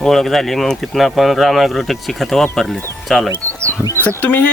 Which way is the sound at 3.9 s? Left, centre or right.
Left.